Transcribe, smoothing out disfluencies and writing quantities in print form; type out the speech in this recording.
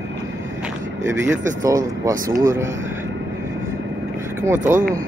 Billetes todo, basura, como todo.